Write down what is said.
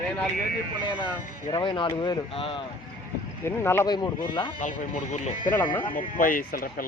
24,000. ఎన్ని? 43 గొర్రెలా? 43 గొర్రెలు. పిల్లలన్నా? 30 చిల్లర పిల్లలు.